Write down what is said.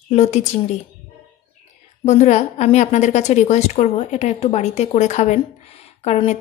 লতি চিংড়ি। বন্ধুরা, আমি আপনাদের কাছে রিকোয়েস্ট করব এটা একটু বাড়িতে করে খাবেন, কারণ।